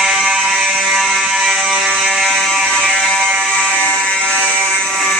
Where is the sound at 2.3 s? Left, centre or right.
Centre.